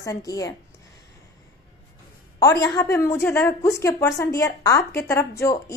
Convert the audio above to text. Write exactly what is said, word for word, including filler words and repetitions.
की है। और यहाँ पे मुझे लगा कुछ के पर्सन डियर आपके तरफ जो।